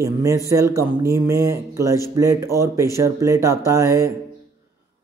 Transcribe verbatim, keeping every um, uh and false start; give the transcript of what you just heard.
M S L company में clutch plate और pressure plate आता है।